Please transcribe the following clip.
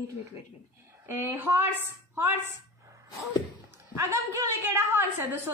Wait, wait, wait, wait. A horse, horse. Agam, کیوں لے، کیہڑا ہارس ہے، دسو۔